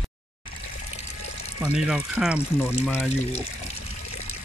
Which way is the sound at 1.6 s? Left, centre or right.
Centre.